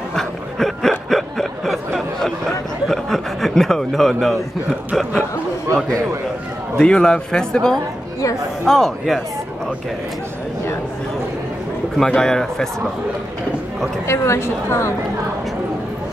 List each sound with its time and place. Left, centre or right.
0.1 s a sound: centre
6.8 s a man's voice: centre
12.0 s speech: centre
14.0 s a woman's voice: left